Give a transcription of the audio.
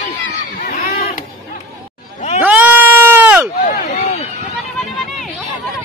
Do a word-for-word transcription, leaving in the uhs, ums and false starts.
Gol!